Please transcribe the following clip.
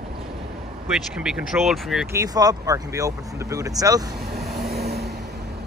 which can be controlled from your key fob or can be opened from the boot itself.